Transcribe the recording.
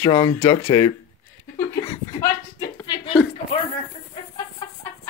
Strong duct tape. We got scotch tape in this corner.